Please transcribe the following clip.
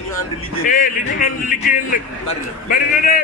Ñu ànd liggéey. Li ñu ànd liggéeyal nag. Bari na. Bari na de.